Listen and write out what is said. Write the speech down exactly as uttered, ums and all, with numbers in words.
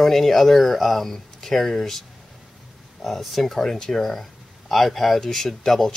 Any other um, carriers uh, SIM card into your iPad, you should double